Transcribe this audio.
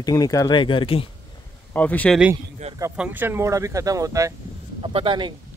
Lighting निकाल रहे हैं घर की। ऑफिशियली घर का फंक्शन मोड अभी ख़त्म होता है। अब पता नहीं।